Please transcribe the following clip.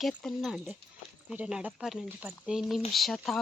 ಎತ್ತನಾಂಡ್ ಮೇರೆ ನಡಪರ್ನೊಂಜಿ 15 ನಿಮಿಷ.